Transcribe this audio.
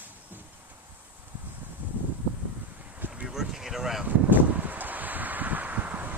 And we're working it around.